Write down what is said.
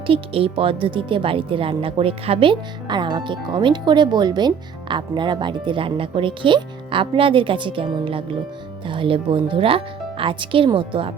ঠিক এই পদ্ধতিতে বাড়িতে রান্না করে খাবেন আর আমাকে কমেন্ট করে বলবেন আপনারা বাড়িতে রান্না করে খেয়ে আপনাদের কাছে কেমন লাগলো। তাহলে বন্ধুরা, আজকের মতো।